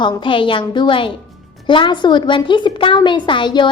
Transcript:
ของแทยังด้วย ล่าสุดวันที่ 19 เมษาย